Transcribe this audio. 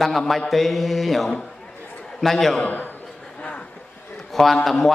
ដឹងអាម៉េចទេញោមណាញោម។ គ្រាន់តែមា